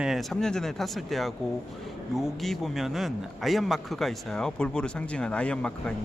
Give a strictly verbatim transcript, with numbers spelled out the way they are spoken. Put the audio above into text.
삼 년 전에 탔을 때하고 여기 보면은 아이언 마크가 있어요. 볼보를 상징한 아이언 마크가.